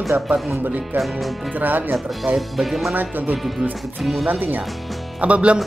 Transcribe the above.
Dapat memberikanmu pencerahannya terkait bagaimana contoh judul skripsimu nantinya. Apabila